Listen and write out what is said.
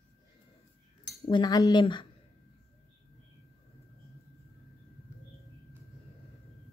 ونعلمها.